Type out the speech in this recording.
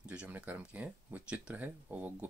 जो जो हमने कर्म किए हैं वो चित्र है और वो गुप्त।